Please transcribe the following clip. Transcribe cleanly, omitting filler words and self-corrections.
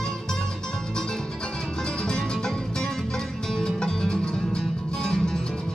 (no speech)